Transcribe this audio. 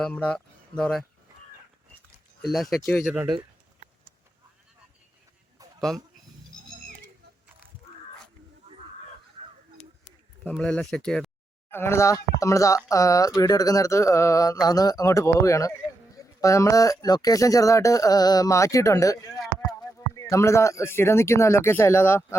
നമ്മുടെ എന്താ പറയുക, എല്ലാം സെറ്റ് വെച്ചിട്ടുണ്ട്. അപ്പം നമ്മളെല്ലാം സെറ്റ് ചെയ്ത് അങ്ങനെ നമ്മളിതാ വീഡിയോ എടുക്കുന്നിടത്ത് നടന്ന് അങ്ങോട്ട് പോവുകയാണ്. അപ്പം നമ്മൾ ലൊക്കേഷൻ ചെറുതായിട്ട് മാറ്റിയിട്ടുണ്ട്. നമ്മളിതാ സ്ഥിരം നിൽക്കുന്ന ലൊക്കേഷൻ അല്ലാതാ.